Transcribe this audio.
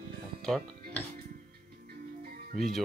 Вот так. Видео.